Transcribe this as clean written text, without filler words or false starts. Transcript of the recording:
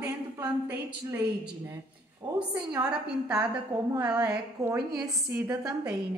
Dentro Planted Lady, né? Ou Senhora Pintada, como ela é conhecida também, né?